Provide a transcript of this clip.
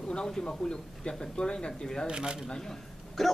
Una última, Julio, ¿te afectó la inactividad de más de un año? Creo